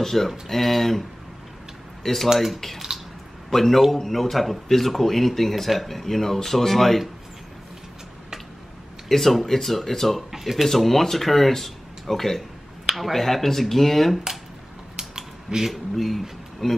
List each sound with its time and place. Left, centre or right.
0.0 s speech: centre
2.3 s speech: centre
3.5 s speech: centre
9.1 s speech: centre
10.7 s speech: centre
15.0 s mechanisms: centre
15.7 s speech: centre